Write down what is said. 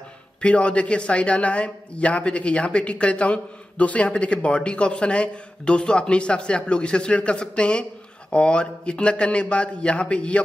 फिर और देखिए साइड आना है, यहाँ पे देखिए यहाँ पे टिक कर लेता हूँ। दोस्तों यहाँ पे देखिए बॉडी का ऑप्शन है। दोस्तों अपने हिसाब से आप लोग इसे सिलेक्ट कर सकते हैं। और इतना करने के बाद यहाँ पे ये।